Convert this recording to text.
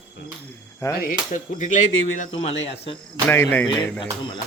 हा? आणि हे कुठल्याही देवीला तुम्हाला हे असं नाही, नाही, नाही, नाही. असं मला.